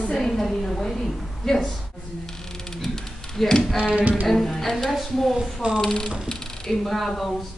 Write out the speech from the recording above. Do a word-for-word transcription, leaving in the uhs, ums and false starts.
Seen that in a wedding. Yes. Yeah, and, and, and that's more from in Brabant.